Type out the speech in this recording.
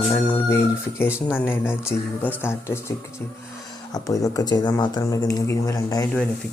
നിങ്ങൾ വെരിഫിക്കേഷൻ തന്നെ എല്ലാം ചെയ്യുക, സ്റ്റാറ്റസ് ചെക്ക് ചെയ്യുക. അപ്പോൾ ഇതൊക്കെ ചെയ്താൽ മാത്രമേ നിങ്ങൾക്ക് ഇനി 2000 രൂപ ലഭിക്കൂ.